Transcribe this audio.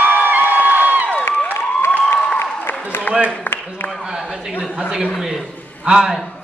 This won't work. This won't work. All right, I take it from here. All right.